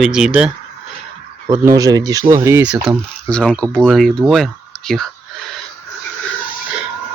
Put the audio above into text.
Відійде. Одно вже відійшло, гріється, там зранку було їх двоє таких.